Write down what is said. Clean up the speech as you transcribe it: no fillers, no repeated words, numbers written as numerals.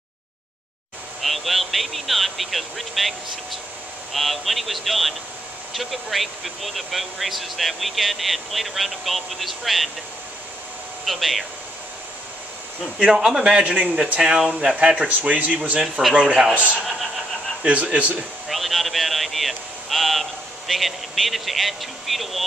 Well, maybe not, because Rich Magnuson, when he was done, took a break before the boat races that weekend and played a round of golf with his friend, the mayor. You know, I'm imagining the town that Patrick Swayze was in for Roadhouse. Is probably not a bad idea. They had managed to add 2 feet of water.